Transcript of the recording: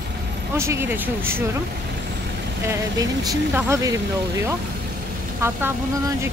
O şekilde çalışıyorum. Benim için daha verimli oluyor. Hatta bundan önceki